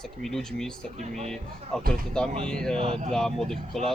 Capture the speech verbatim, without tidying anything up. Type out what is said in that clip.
Z takimi ludźmi, z takimi autorytetami e, dla młodych kolarzy.